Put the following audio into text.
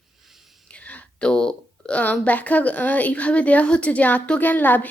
তো ব্যাখ্যা এইভাবে দেওয়া হচ্ছে যে আত্মজ্ঞান লাভে।